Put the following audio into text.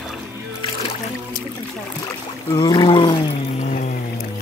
Okay, we can try.